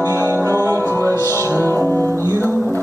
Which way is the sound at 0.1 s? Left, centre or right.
Right.